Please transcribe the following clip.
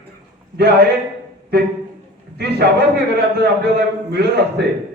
जे आहे ते ती शाबासकी खऱ्या अर्थानं आपल्याला मिळत असते.